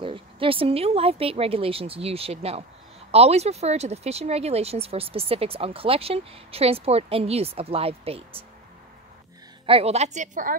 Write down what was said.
There are some new live bait regulations you should know. Always refer to the fishing regulations for specifics on collection, transport, and use of live bait. All right, well, that's it for our